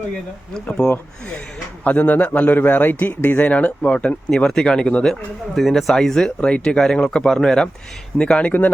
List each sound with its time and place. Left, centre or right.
0.5 s speech: centre
1.8 s a man's voice: left
5.5 s speech: centre
6.4 s a man's voice: centre